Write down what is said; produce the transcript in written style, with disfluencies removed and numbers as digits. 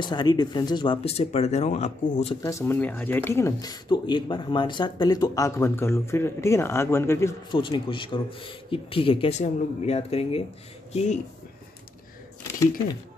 सारी डिफरेंसेस वापस से पढ़ दे रहा हूँ, आपको हो सकता है समझ में आ जाए, ठीक है ना। तो एक बार हमारे साथ पहले तो आँख बंद कर लो, फिर ठीक है ना, आँख बंद करके सोचने की कोशिश करो कि ठीक है कैसे हम लोग याद करेंगे कि ठीक है।